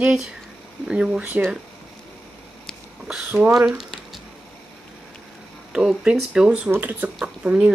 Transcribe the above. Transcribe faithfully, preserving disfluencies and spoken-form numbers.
На него все аксессуары, то, в принципе, он смотрится, как по мне,